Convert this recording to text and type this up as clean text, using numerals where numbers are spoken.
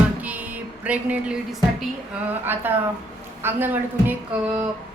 की प्रेग्नेंट लेडीसाठी आता अंगणवाडीतून एक.